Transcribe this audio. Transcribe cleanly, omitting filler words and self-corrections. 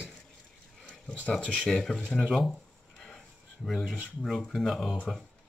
It'll start to shape everything as well. So really just roping that over.